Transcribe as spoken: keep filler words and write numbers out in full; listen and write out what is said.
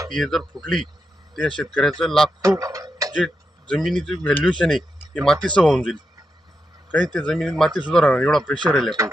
ही जर फुटली तर या शेतकऱ्याचं लाखो जे जमिनीचे व्हॅल्युएशन आहे ते मातीसह होऊन जाईल. काही ते जमिनीत मातीसुद्धा राहणार, एवढा प्रेशर आहे.